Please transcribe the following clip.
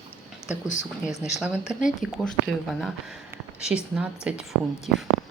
Таку сукню я знайшла в інтернеті, коштує вона 16 фунтів.